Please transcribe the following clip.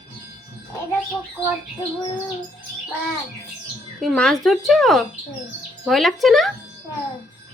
এরকম কতগুলো মাছ। তুমি মাছ ধরছো? ভয় লাগছে না? হ্যাঁ।